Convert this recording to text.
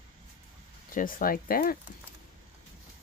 Just like that.